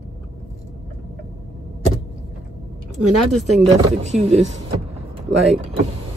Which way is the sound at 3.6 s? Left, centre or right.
Centre.